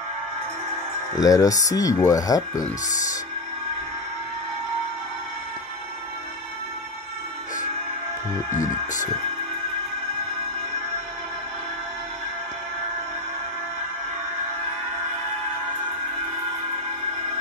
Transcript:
Let us see what happens. Elixir.